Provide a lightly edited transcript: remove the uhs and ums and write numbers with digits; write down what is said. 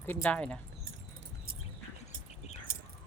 ขึ้นได้นะ